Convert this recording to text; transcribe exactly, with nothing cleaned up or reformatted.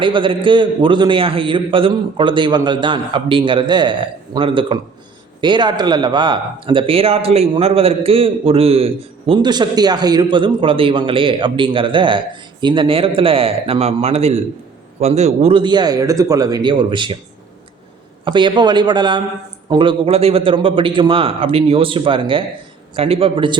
அடைவதற்கு உறுதுணையாக இருப்பதும் குலதெய்வங்கள் தான் அப்படிங்கிறத உணர்ந்துக்கணும். பேராற்றல் அல்லவா? அந்த பேராற்றலை உணர்வதற்கு ஒரு உந்து சக்தியாக இருப்பதும் குலதெய்வங்களே அப்படிங்கிறத இந்த நேரத்தில் நம்ம மனதில் வந்து உறுதியாக எடுத்துக்கொள்ள வேண்டிய ஒரு விஷயம். அப்போ எப்போ வழிபடலாம்? உங்களுக்கு குலதெய்வத்தை ரொம்ப பிடிக்குமா அப்படின்னு யோசிச்சு பாருங்கள். கண்டிப்பாக பிடிச்சி.